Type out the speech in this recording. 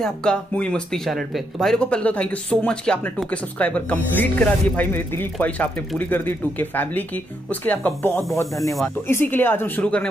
आपका मूवी मस्ती चैनल पे। तो भाई लोगों पहले तो thank you so much कि आपने 2K subscriber complete करा दिए। भाई मेरी दिली ख्वाहिश आपने पूरी कर दी 2K family की, उसके लिए आपका बहुत बहुत धन्यवाद। तो इसी के लिए आज हम शुरू करने